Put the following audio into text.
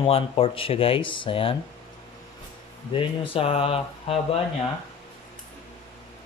1/4 siya guys. Ayan. Then yung sa haba niya,